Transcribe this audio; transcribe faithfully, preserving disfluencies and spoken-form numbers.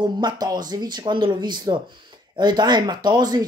Matosevic, quando l'ho visto ho detto ah è Matosevic.